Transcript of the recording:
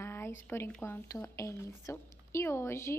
Mas por enquanto é isso. E hoje